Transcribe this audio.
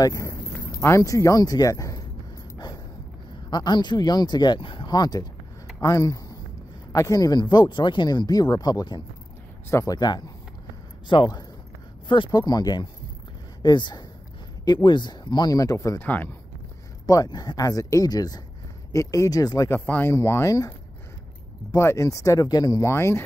Like, I'm too young to get haunted. I can't even vote, so I can't even be a Republican. Stuff like that. So, first Pokemon game is, it was monumental for the time. But as it ages, it ages like a fine wine. But instead of getting wine,